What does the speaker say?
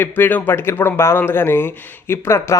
ఎప్పేయడం పట్టుకెళ్ళిపోవడం బాగానే ఉంది, కానీ ఇప్పుడు ఆ